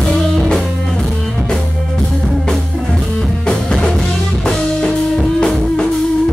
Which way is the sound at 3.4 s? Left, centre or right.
Centre.